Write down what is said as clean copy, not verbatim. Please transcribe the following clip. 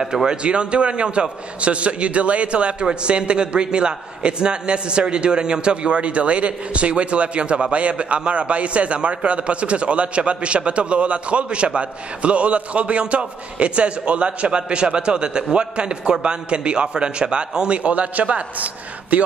Afterwards, you don't do it on Yom Tov. So you delay it till afterwards. Same thing with Brit Milah. It's not necessary to do it on Yom Tov. You already delayed it, so you wait till after Yom Tov. Amar Abaye says, Amar Kara, the pasuk says, Olat Shabbat b'Shabbatov, lo Olat Chol b'Shabbat, v'lo Olat Chol b'Yom Tov. It says Olat Shabbat b'Shabbatov, that what kind of korban can be offered on Shabbat? Only Olat Shabbat. The